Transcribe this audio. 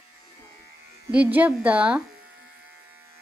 Good job, da.